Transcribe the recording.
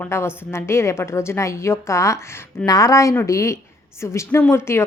వస్తుందండి. రేపటి రోజున ఈ యొక్క నారాయణుడి విష్ణుమూర్తి.